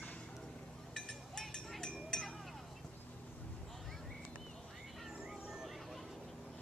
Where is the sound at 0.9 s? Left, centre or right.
Centre.